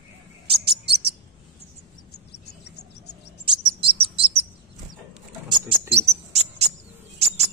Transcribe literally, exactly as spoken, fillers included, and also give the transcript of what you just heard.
L E D.